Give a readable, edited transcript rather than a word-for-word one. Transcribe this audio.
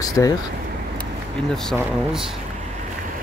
Boxster 1911.